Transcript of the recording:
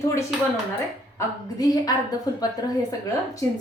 थोडीशी बनवणार आहे. अगदी हे अर्ध फुलपात्र हे सगळं चिंच.